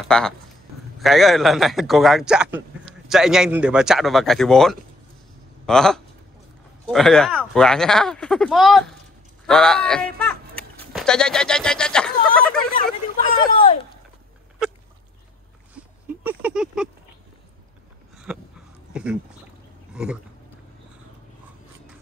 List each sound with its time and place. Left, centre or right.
0.1 s speech: centre
12.7 s speech: centre
16.3 s speech: centre
18.1 s a sound: centre